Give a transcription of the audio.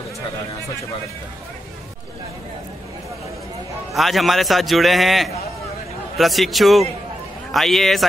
अच्छा रहा यहाँ स्वच्छ भारत का। आज हमारे साथ जुड़े हैं प्रशिक्षु IAS।